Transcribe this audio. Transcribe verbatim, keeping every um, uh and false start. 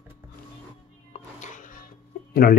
You know,